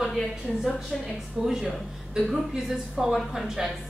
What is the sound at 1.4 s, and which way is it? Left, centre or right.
Speech, centre.